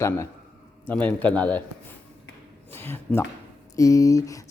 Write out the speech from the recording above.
Reklamę na moim kanale. No i